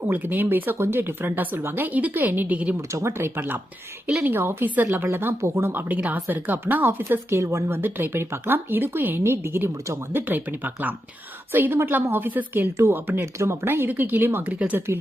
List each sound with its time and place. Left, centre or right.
0.0 s a woman's voice: right
3.1 s a woman's voice: right
5.9 s a woman's voice: right
6.8 s speech: right
7.8 s a woman's voice: right
12.7 s a woman's voice: right
14.5 s speech: right